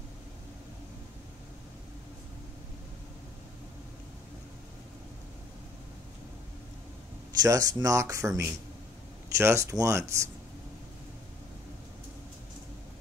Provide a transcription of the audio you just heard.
Just knock for me. Just once.